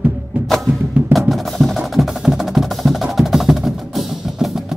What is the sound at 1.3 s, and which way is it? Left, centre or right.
Music, centre.